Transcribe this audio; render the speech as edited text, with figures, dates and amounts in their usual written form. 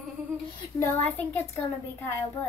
No, I think it's gonna be Kyle Busch.